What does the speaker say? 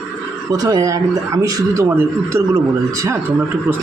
প্রথমে আমি শুধু তোমাদের উত্তরগুলো বলে দিচ্ছি, হ্যাঁ, তোমরা একটু প্রশ্ন।